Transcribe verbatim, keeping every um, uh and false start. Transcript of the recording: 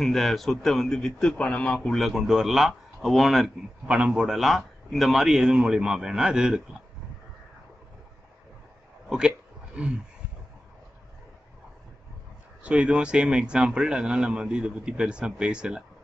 இந்த சொத்தை வந்து வித்து பணமாக உள்ள கொண்டு வரலாம், ஓனர் பணம் போடலாம். இந்த மாதிரி எது மூலியமா வேணா இது இருக்கலாம். ஓகே, ஸோ இதுவும் சேம் எக்ஸாம்பிள், அதனால நம்ம வந்து இதை பற்றி பெருசாக பேசலை.